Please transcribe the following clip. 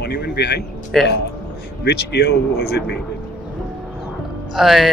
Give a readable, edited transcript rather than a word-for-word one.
Monument behind? Yeah. Which year was it made? I